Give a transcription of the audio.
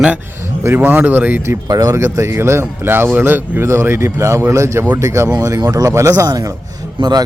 പിന്നെ ഒരുപാട് വെറൈറ്റി പഴവർഗ്ഗ തൈകൾ, പ്ലാവുകൾ, വിവിധ വെറൈറ്റി പ്ലാവുകൾ, ജബോട്ടിക്കാബ മുതൽ ഇങ്ങോട്ടുള്ള പല സാധനങ്ങളും, മിറാ.